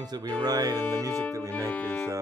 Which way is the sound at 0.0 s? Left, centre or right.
Right.